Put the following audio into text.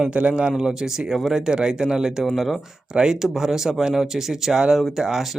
తెలంగాణలో వచ్చేసి ఎవరైతే రైతన్నలు అయితే ఉన్నారో రైతు భరోసా పైన వచ్చేసి చాలా వరకు అయితే ఆశలు.